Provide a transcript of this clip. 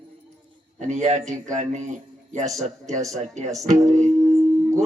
आणि या ठिकाणी या सत्यासाठी असणारे.